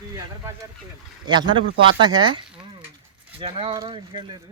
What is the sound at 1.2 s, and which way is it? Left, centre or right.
Speech, centre.